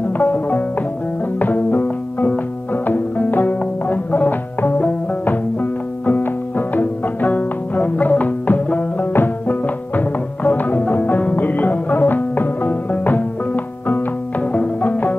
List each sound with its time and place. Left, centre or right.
0.2 s music: left